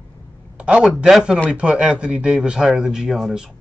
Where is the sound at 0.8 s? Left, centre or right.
Centre.